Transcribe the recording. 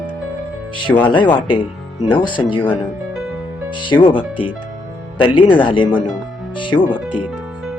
शिवालय वाटे नवसंजीवन, शिवभक्तीत तल्लीन झाले मन, शिवभक्तीत.